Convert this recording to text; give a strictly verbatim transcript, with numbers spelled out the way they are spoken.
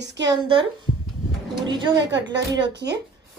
इसके अंदर पूरी जो है कटलरी रखी है।